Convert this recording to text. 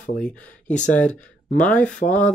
He said, "My father